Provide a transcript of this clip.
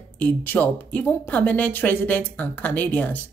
a job, even permanent residents and Canadians.